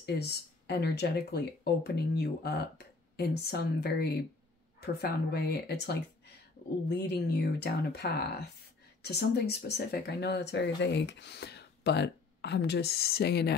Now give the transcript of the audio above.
Is energetically opening you up in some very profound way. It's like leading you down a path to something specific. I know that's very vague, but I'm just saying it.